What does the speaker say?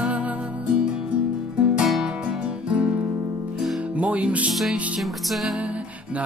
Moim szczęściem chcę.